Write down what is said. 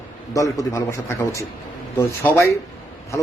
দলের প্রতি ভালোবাসা থাকা উচিত। তো সবাই ভালো।